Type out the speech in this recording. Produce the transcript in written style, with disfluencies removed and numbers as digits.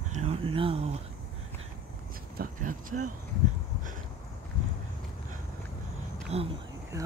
I don't know. It's fucked up though. Oh my god.